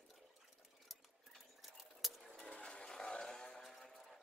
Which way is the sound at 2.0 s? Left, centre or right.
Centre.